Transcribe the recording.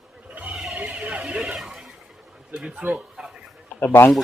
ভাঙবো।